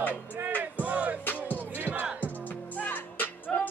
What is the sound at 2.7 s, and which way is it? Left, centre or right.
Music, left.